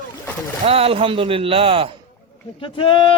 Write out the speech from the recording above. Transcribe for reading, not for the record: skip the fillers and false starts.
আলহামদুলিল্লাহ।